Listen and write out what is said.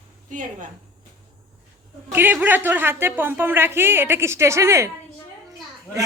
তুই একবার। কিরে বুড়া, তোর হাতে পমপম রাখি, এটা কি স্টেশনের?